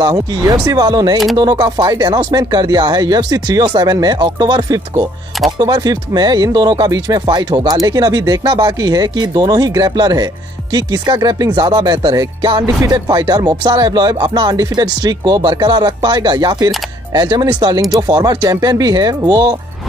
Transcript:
हूं कि यूएफसी वालों ने इन दोनों का फाइट अनाउंसमेंट कर दिया है यूएफसी 307 में अक्टूबर 5 को। अक्टूबर 5 में इन दोनों का बीच में फाइट होगा, लेकिन अभी देखना बाकी है कि दोनों ही ग्रैपलर है कि किसका ग्रैपलिंग ज्यादा बेहतर है। क्या अनडिफीटेड फाइटर मोवसार एवलोएव अपना अनडिफीटेड स्ट्रीक को बरकरार रख पाएगा या फिर एल्जमेन स्टर्लिंग जो फॉर्मर चैंपियन भी है वो